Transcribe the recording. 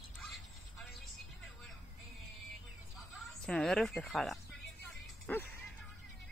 Se me ve reflejada.